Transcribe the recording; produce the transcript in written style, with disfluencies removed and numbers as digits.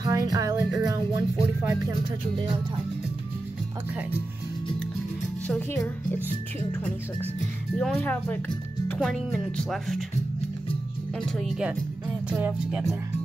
Pine Island around 1:45 p.m. Central Daylight Time. Okay. So here, it's 2:26. You only have like 20 minutes left until you have to get there.